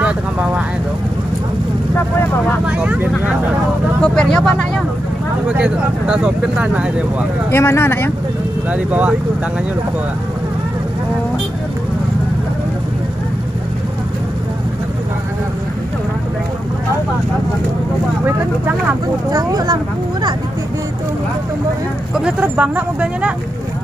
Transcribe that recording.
Tukang bawa itu. Siapa yang bawa? Sopirnya. Sopirnya apa anaknya? Pakai tak sopir, tak anak aja yang bawa. Yang mana anaknya? Lah dibawa, tangannya luka, Kak. Oh. Weh, kencang lampu tu. Kencang yo lampu nak di tomboknya. Kok bisa terbang nak mobilnya nak?